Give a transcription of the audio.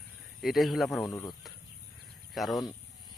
এটাই হলো আমার অনুরোধ। কারণ